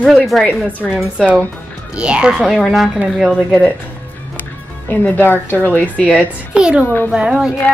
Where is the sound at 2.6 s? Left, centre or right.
Centre.